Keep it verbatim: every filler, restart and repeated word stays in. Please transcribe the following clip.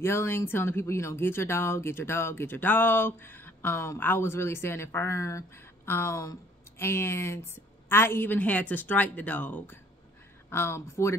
Yelling, telling the people, you know, get your dog, get your dog, get your dog. Um, I was really standing firm. Um, and I even had to strike the dog um, before the